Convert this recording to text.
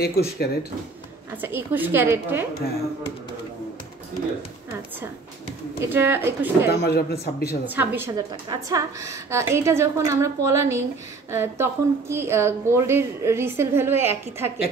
21 carat. আচ্ছা, 21 ক্যারেটে। হ্যাঁ। আচ্ছা, এটা 21 ক্যারেট। দাম আসবে আপনার 26,000। 26,000 টাকা। আচ্ছা, এটা যখন আমরা পলা নিই তখন কি গোল্ডের রিসেল ভ্যালু একই থাকে?